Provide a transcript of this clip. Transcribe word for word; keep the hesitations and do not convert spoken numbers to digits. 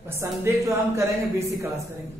Sunday जो हम करेंगे बेसिक क्लास करेंगे।